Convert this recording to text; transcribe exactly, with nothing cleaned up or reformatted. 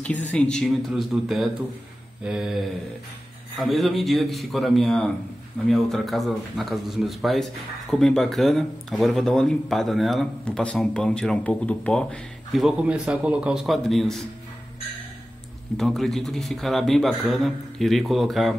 quinze centímetros do teto, é, a mesma medida que ficou na minha, na minha outra casa, na casa dos meus pais, ficou bem bacana. Agora eu vou dar uma limpada nela, vou passar um pano, tirar um pouco do pó e vou começar a colocar os quadrinhos. Então acredito que ficará bem bacana. Irei colocar